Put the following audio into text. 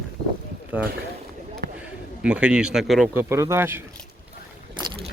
Так. Механічна коробка передач.